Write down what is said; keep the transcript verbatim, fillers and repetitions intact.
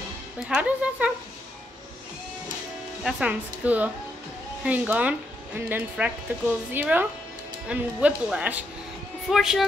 Wait, how does that sound? That sounds cool. Hang on, and then Fractal Zero and Whiplash. Unfortunately,